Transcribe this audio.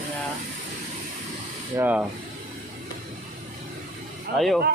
Ya. Ayo.